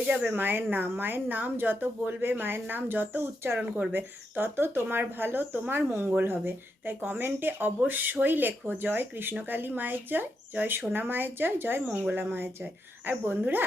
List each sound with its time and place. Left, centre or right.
0.3 s speech: right
3.6 s speech: right
3.9 s speech: right